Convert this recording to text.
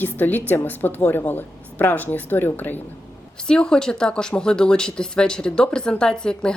Століттями спотворювали справжню історію України. Всі охочі також могли долучитись ввечері до презентації книги.